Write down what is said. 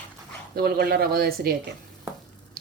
ഇതുപോലുള്ള റവ കേസരിയൊക്കെ.